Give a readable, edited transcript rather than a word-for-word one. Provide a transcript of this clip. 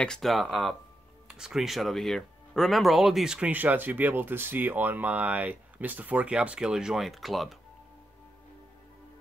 Next screenshot over here. Remember, all of these screenshots you'll be able to see on my Mr. 4K Upscaler Joint Club.